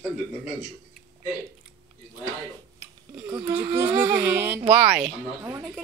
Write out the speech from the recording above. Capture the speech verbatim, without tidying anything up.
Attendant in the men's room. Hey, he's my idol. Could you please move your hand? Why? I'm not I want to get.